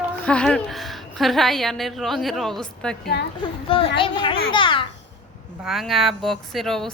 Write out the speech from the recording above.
আর রায়ানের রঙের অবস্থা কি? ভাঙা বক্সের অবস্থা।